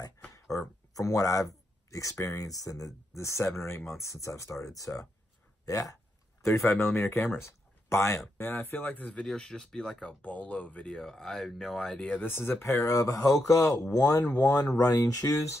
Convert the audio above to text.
Or from what I've experienced in the 7 or 8 months since I've started. So yeah, 35 millimeter cameras. Buy them. Man, I feel like this video should just be like a bolo video. I have no idea. This is a pair of Hoka 1-1 running shoes.